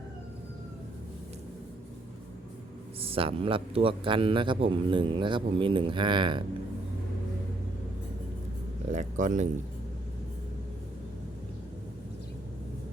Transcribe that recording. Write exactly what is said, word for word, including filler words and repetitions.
สำหรับตัวกันนะครับผมหนึ่งนะครับผมมีหนึ่งห้า และก็หนึ่ง